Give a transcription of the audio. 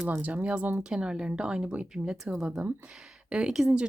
Kullanacağım. Yazmamın kenarlarını da aynı bu ipimle tığladım. İki zincir.